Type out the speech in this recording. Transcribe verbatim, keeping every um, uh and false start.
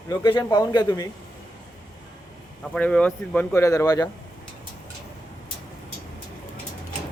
Location पाहून घ्या तुम्ही. आपण हे व्यवस्थित बंद करूया दरवाजा.